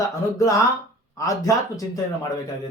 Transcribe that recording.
ಅನುಗ್ರಹ, ಆಧ್ಯಾತ್ಮ ಚಿಂತನೆಯನ್ನು ಮಾಡಬೇಕಾಗುತ್ತೆ.